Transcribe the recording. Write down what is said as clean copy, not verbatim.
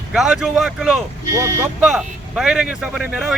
గాజువాకలో ఓ గొప్ప బహిరంగ సభని.